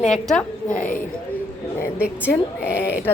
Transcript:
একটা দেখছেন, এটা।